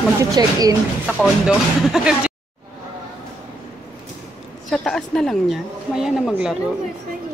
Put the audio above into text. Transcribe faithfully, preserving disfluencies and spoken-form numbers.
Mag-check-in sa condo. Sa taas na lang niya. Maya na maglaro.